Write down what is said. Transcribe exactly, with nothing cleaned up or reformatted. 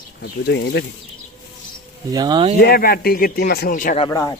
अबू तो यहीं पे थी। यहाँ। ये बैठी कितनी मासूम शक्ल बना।